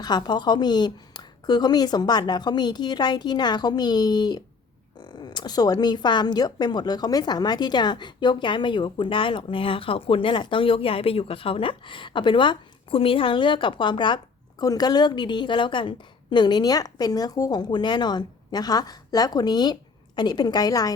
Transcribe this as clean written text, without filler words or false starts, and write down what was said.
ค่ะ เพราะเขามี คือเขามีสมบัติอะเขามีที่ไร่ที่นาเขามี สวนมีฟาร์มเยอะไปหมดเลยเขาไม่สามารถที่จะยกย้ายมาอยู่กับคุณได้หรอกนะคะเขาคุณนี่แหละต้องยกย้ายไปอยู่กับเขานะ เอาเป็นว่าคุณมีทางเลือกกับความรัก คุณก็เลือกดีๆ ก็แล้วกันหนึ่งในเนี้ยเป็นเนื้อคู่ของคุณแน่นอนนะคะ และคนนี้อันนี้เป็น guideline.